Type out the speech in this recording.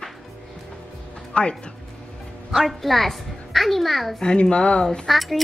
Art. Art class. Animals. Animals.